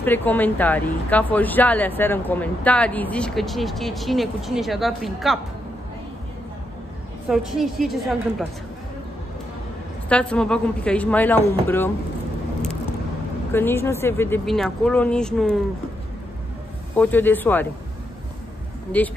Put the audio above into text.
Spre comentarii, că a fost jale aseară în comentarii, zici că cine știe cine cu cine și-a dat prin cap. Sau cine știe ce s-a întâmplat. Stați să mă bag un pic aici mai la umbră, că nici nu se vede bine acolo, nici nu pot eu de soare. Deci